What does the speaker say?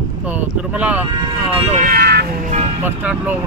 So తిరుమలలో బస్టాండ్లో.